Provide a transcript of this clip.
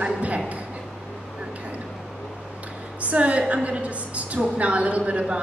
Unpack. Okay. So I'm going to just talk now a little bit about